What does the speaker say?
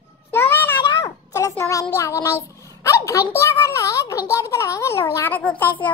Snowman आ जाओ। चलो snowman भी आ गए, नाइस। अरे घंटियां कौन लगाएगा, घंटियां भी तो लगाएंगे। लो यहाँ पे खूब सारे।